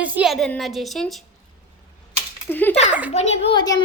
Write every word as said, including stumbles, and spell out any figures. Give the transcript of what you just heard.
Jest jeden na dziesięć. Tak, bo nie było.